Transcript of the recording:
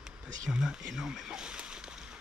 Parce qu'il y en a énormément.